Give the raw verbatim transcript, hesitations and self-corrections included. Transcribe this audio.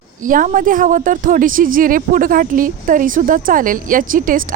यामध्ये हवं तर थोडीशी जिरे पूड घातली तरीसुद्धा चालेल, याची टेस्ट.